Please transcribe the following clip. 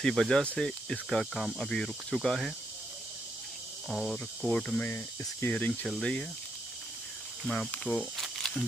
इसी वजह से इसका काम अभी रुक चुका है और कोर्ट में इसकी हियरिंग चल रही है। मैं आपको।